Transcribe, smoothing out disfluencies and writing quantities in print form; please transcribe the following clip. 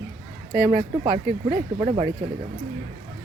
তাই আমরা একটু পার্কে ঘুরে একটু পরে বাড়ি চলে যাব।